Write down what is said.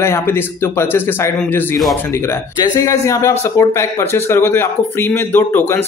यहाँ पे देख सकते हो परचेस के साइड में मुझे 0 ऑप्शन दिख रहा है। जैसे ही गाइस यहाँ पे आप support pack purchase करोगे तो आपको फ्री में 2 टोकन्स